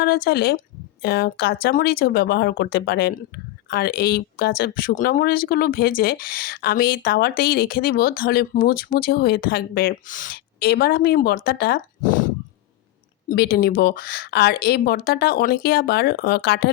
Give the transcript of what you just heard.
আপনারা চাইলে কাঁচামরিচও ব্যবহার করতে পারেন। আর এই কাঁচা শুকনো মরিচগুলো ভেজে আমি এই তাওয়াতেই রেখে দিব, তাহলে মুচমুচে হয়ে থাকবে। এবার আমি ভর্তাটা বেটে নিব। আর এই ভর্তাটা অনেকে আবার কাঁঠাল।